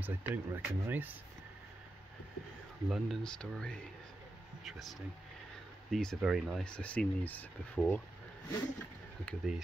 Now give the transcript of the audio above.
I don't recognise. London Story. Interesting. These are very nice. I've seen these before. Look at these.